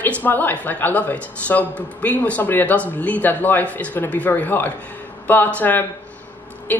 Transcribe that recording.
It's my life, like I love it. So being with somebody that doesn't lead that life is going to be very hard. But in